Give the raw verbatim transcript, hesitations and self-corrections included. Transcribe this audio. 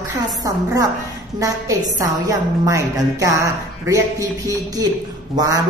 ค่ะสำหรับนางเอกสาวอย่างใหม่ดาวิกา เรียกพีพีกฤษฏ์ว่า